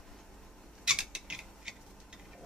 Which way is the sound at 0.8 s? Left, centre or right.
Centre.